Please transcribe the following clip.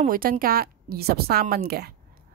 會增加23蚊嘅。